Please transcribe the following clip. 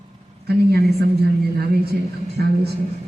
કનૈયાને સમજાવીને લાવે છે, ખવડાવે છે.